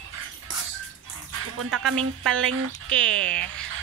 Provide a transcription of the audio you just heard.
Pupunta kaming palengke.